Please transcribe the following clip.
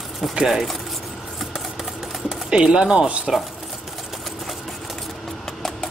Ok, e la nostra.